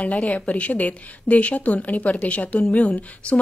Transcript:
चालणाऱ्या या परिषदेत देशातून आणि परदेशातून मिळून सुमारे.